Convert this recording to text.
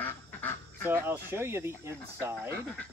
So I'll show you the inside.